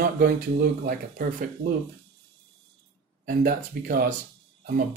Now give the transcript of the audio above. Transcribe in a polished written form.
Not going to look like a perfect loop, and that's because I'm a